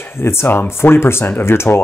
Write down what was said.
It's 40% of your total